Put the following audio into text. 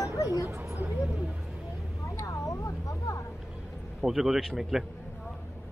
Hala olmadı baba. Olacak olacak şimdi, bekle.